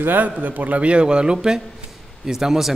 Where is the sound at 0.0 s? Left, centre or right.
Right.